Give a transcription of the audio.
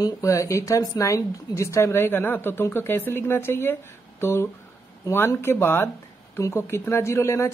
8 times 9 जिस time रहेगा ना, तो तुमको कैसे लिखना चाहिए, तो 1 के बाद तुमको कितना जीरो लेना।